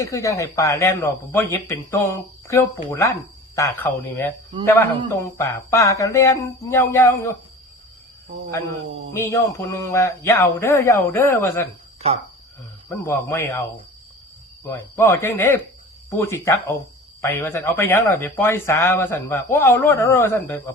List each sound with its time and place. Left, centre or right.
0.0 s speech: centre
9.1 s speech: centre
11.9 s speech: right
12.9 s speech: centre
14.7 s speech: centre